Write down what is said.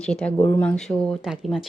সেটা গরুর মাংস, টাকি মাছ।